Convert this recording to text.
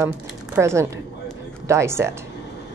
present die set.